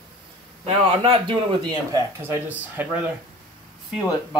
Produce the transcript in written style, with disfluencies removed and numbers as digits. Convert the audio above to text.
Now, I'm not doing it with the impact because I'd rather feel it.